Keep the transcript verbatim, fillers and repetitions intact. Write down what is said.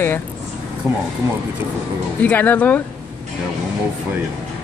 Yeah. Come on, come on, get your foot back over. You got another one? I got one more for you.